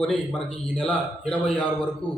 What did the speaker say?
మనకి ఈ నెల 26 వరకు.